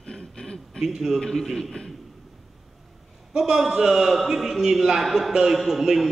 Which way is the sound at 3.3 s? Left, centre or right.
Centre.